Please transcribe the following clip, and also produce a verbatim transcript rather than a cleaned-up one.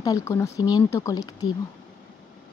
El conocimiento colectivo.